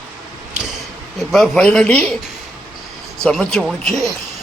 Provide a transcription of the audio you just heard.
இப்போ ஃபைனலி சமைச்சு முடிச்சு.